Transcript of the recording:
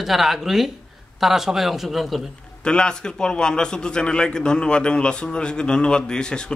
যারা আগ্রহী তারা সবাই অংশগ্রহণ করবেন। তাহলে আজকের পর্ব আমরা শুধু চ্যানেল আইকে ধন্যবাদ এবং লস এঞ্জেলেসকে ধন্যবাদ দিয়ে শেষ।